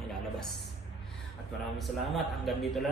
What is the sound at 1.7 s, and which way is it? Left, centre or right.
Speech, centre.